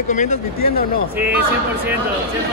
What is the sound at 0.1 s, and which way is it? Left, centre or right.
Speech, left.